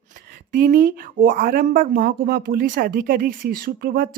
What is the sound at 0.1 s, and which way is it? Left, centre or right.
Speech, right.